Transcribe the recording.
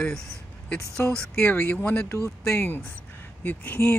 It's so scary. You want to do things. You can't.